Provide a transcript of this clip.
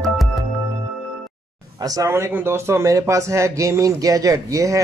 अस्सलाम वालेकुम दोस्तों, मेरे पास है गेमिंग गैजेट। ये है।